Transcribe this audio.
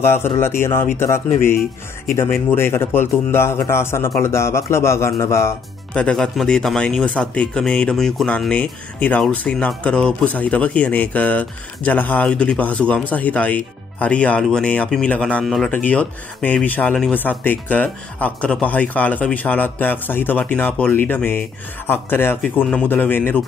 වගා කරලා තියනවා විතරක් නෙවෙයි, ඉඩමෙන් මුරයකට පොල් 3000කට ආසන්න ඵලදාවක් ලබා ගන්නවා. වැදගත්ම දේ තමයි නිවසත් එක්ක මේ ඉඩම විකුණන්නේ නිරවුල් සින් අක්කර ඔප්පු සහිතව කියන එක. ජල හා විදුලි පහසුකම් සහිතයි. හරි යාළුවනේ, අපි මිල ගණන් වලට ගියොත් මේ විශාල නිවසත් එක්ක අක්කර 5 කාලක විශාලත්වයක් සහිත වටිනා පොල් ඉඩමේ අක්කරයක් විකුණන මුදල වෙන්නේ.